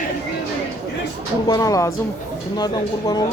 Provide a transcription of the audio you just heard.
Kurbana lazım. Bunlardan kurban olur.